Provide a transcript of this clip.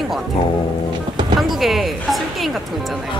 것 같아요. 한국에 술 게임 같은 거 있잖아요.